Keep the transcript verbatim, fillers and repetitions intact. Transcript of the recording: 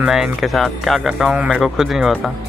मैं इनके साथ क्या कर रहा हूँ मेरे को खुद नहीं पता।